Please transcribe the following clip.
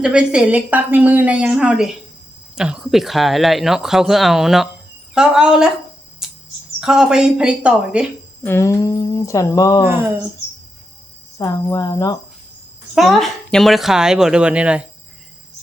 จะเป็นเศษเหล็กปักในมือในยังเฮาเด้ อ้าว คือไปขายໄດ້ເນາະ ເຂົາຄືເອົາເນາະ. เขาเอาแล้ว เขาเอาไปผลิตต่ออีกเด้ ຊັ້ນບໍ່? ເອີ. ຊ່າງວ່າເນາະ. ປ້າ ຍັງບໍ່ໄດ້ຂາຍບໍ່ ຫຼືວ່າແນວໃດ?